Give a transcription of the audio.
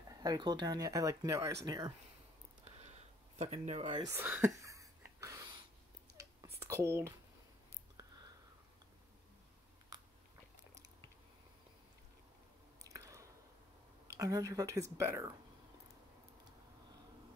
Have you cooled down yet? I have like no ice in here. Fucking no ice. It's cold. I'm not sure if that tastes better.